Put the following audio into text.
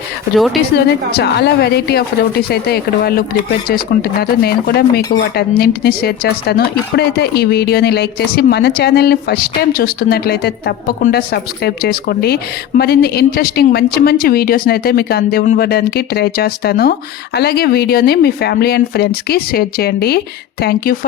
రోటీస్లోనే చాలా variety of rotis అయితే ఇక్కడ వాళ్ళు ప్రిపేర్ చేసుకుంటున్నారు. నేను కూడా మీకు వాటన్నింటినీ షేర్ చేస్తాను. ఇప్పుడైతే ఈ వీడియోని లైక్ చేసి మన ఛానల్ని ఫస్ట్ టైం చూస్తున్నట్లయితే తప్పకుండా సబ్స్క్రైబ్ చేసుకోండి. మరిన్ని ఇంట్రెస్టింగ్ మంచి మంచి వీడియోస్ని అయితే మీకు అందివ్వడానికి ట్రై చేస్తాను. అలాగే వీడియోని మీ ఫ్యామిలీ అండ్ ఫ్రెండ్స్కి షేర్ చేయండి. Thank you for.